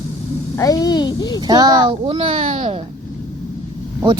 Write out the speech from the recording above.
아니, 자, 오늘.